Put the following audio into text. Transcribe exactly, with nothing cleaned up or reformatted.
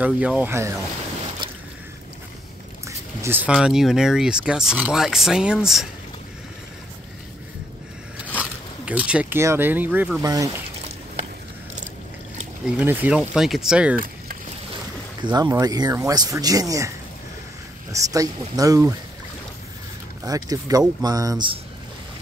Show y'all how. You just find you an area that's got some black sands. Go check out any riverbank. Even if you don't think it's there. 'Cause I'm right here in West Virginia, a state with no active gold mines.